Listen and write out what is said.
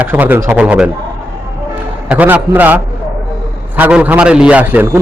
100% সফল হবেন। এখন আপনারা ছাগল খামারে নিয়ে আসলেন, কোন